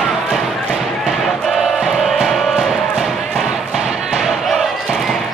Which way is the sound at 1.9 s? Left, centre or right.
Centre.